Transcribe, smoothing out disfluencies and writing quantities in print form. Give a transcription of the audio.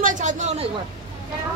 भाई, साथ में आओ ना एक बार।